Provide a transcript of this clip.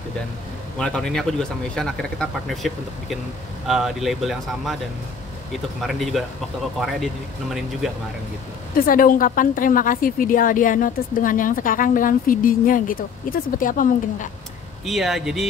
Dan mulai tahun ini aku juga sama Ishan akhirnya kita partnership untuk bikin di label yang sama, dan itu kemarin dia juga waktu ke Korea dia nemenin juga kemarin gitu. Terus ada ungkapan terima kasih Vidi Aldiano, terus dengan yang sekarang dengan Vidinya gitu. Itu seperti apa mungkin Kak? Iya, jadi